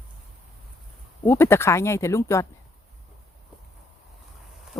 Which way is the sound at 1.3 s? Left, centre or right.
Centre.